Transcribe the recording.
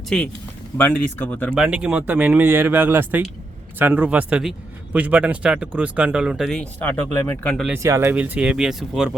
వచ్చి బండి తీసుకుపోతారు. బండికి మొత్తం 8 ఎయిర్ బ్యాగులు వస్తాయి, సన్ రూఫ్ వస్తుంది, push button start, cruise control ఉంటుంది, auto climate control AC, alloy wheels, ABS, 4.